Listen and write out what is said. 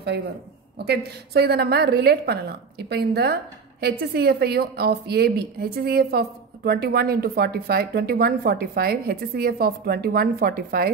5 வரும். Okay, so இதை நம்ம ரிலேட் பண்ணலாம். இப்போ இந்த HCF of AB, HCF of 21 into 45, 21 45, HCF of 21 45.